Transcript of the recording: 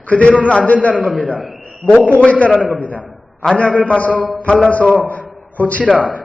그대로는 안 된다는 겁니다. 못 보고 있다는 겁니다. 안약을 발라서 고치라.